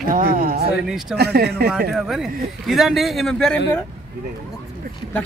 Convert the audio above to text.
సరే, నీ ఇష్టం ఉన్నట్టు నేను మాట. కానీ ఇదండి, ఈమె పేరు ఏం పేరు?